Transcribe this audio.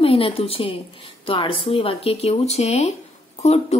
મહેનતુ છે. તો આળસુ એ વાક્ય કેવું છે? ખોટું.